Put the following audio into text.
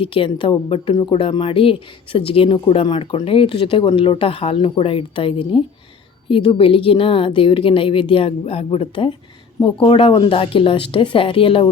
ಅಂತ ಒಬ್ಬಟ್ಟನ್ನು ಕೂಡ ಮಾಡಿ ಸಜ್ಜಿಗೆನೂ ಕೂಡ ಮಾಡಿಕೊಂಡೆ. ಇದ್ರ ಜೊತೆಗೆ ಒಂದು ಲೋಟ ಹಾಲನ್ನು ಕೂಡ ಇಡ್ತಾಯಿದ್ದೀನಿ. ಇದು ಬೆಳಗಿನ ದೇವರಿಗೆ ನೈವೇದ್ಯ ಆಗಿಬಿಡುತ್ತೆ. ಮುಖವಾಡ ಒಂದು ಹಾಕಿಲ್ಲ ಅಷ್ಟೇ, ಸ್ಯಾರಿ ಎಲ್ಲ.